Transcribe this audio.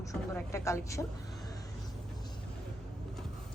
সুন্দর একটা কালেকশন।